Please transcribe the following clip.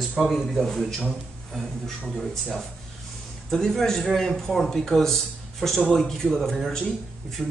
There's probably a bit of the joint in the shoulder itself. The leverage is very important because, first of all, it gives you a lot of energy. If you